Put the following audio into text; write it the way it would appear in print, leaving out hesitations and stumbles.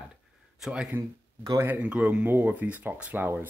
So I can go ahead and grow more of these phlox flowers.